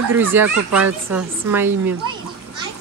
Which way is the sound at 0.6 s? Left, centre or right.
Right.